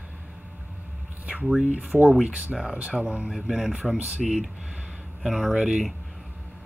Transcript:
3-4 weeks now is how long they've been in from seed, and already